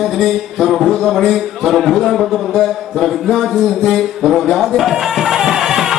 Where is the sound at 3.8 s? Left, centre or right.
Centre.